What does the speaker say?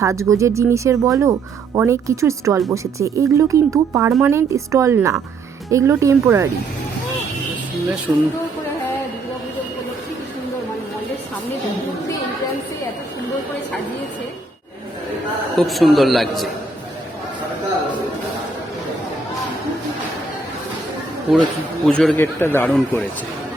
সাজগোজের জিনিসের বলো, অনেক কিছু স্টল বসেছে। এগুলো কিন্তু পার্মানেন্ট স্টল না, এগুলো টেম্পোরারি। সুন্দর সুন্দর করে, হ্যাঁ, দুর্গাপুজো উপলক্ষে কি সুন্দর, মানে মলের সামনে ঢুকতে এন্ট্রান্সে এত সুন্দর করে সাজিয়েছে। খুব সুন্দর লাগছে। পুরো পুজোর গেটটা দারুণ করেছে।